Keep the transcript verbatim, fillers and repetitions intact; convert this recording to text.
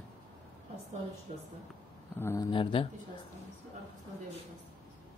Hastane şurası. Ha, nerede? Diş hastanesi. Arkasında devlet hastanesi.